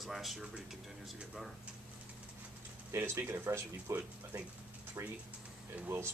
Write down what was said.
Last year, but he continues to get better. Dana, speaking of freshmen, you put, I think, 3 in Will's